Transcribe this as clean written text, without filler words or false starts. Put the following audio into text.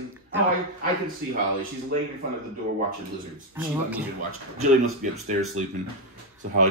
Oh, I can see Holly. She's laying in front of the door watching lizards. She's on lizard watch. Jilly must be upstairs sleeping. So Holly.